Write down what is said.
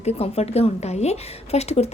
కంఫర్ట్గా ఉంటాయి. ఫస్ట్ కుర్తా.